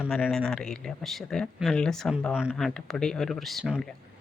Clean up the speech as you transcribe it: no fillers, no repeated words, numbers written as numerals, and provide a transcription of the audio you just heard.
പറയണതെന്ന് അറിയില്ല. പക്ഷെ ഇത് നല്ല സംഭവമാണ്. ആട്ടപ്പൊടി ഒരു പ്രശ്നവുമില്ല.